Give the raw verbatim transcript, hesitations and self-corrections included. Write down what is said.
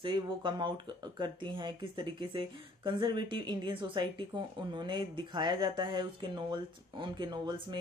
से वो come out करती हैं, किस तरीके से conservative Indian society को उन्होंने दिखाया जाता है उसके नॉवेल्स उनके नॉवेल्स में।